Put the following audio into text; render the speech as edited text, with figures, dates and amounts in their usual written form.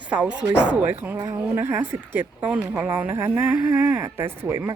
เสาสวยๆของเรานะคะ17ต้นของเรานะคะ หน้า5แต่สวย